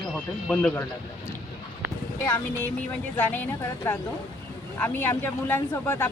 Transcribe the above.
Hotel बंद करण्यात यावं. आम्ही नेहमी म्हणजे जाणं येणं करत राहतो. आम्ही आमच्या मुलांसोबत.